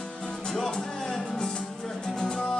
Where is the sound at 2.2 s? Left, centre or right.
Centre.